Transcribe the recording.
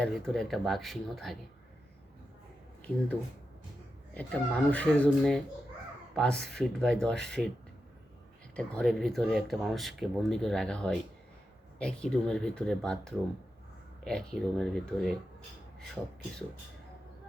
ভিতরে একটা বাঘ সিংহ থাকে, কিন্তু একটা মানুষের জন্যে 5 feet by 10 fit একটা ঘরের ভিতরে একটা মানুষকে বন্দি করে রাখা হয়। একই রুমের ভিতরে বাথরুম, একই রুমের ভিতরে সব কিছু।